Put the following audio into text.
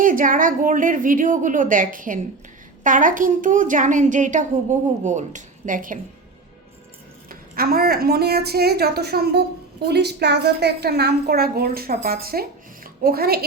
যারা গোল্ডের ভিডিওগুলো দেখেন তারা কিন্তু জানেন যে এটা হুবহু গোল্ড। দেখেন, আমার মনে আছে যত সম্ভব পুলিশ প্লাজাতে একটা নাম করা গোল্ড শপ আছে, ওখানে।